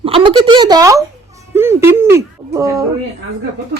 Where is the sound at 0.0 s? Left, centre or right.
Centre.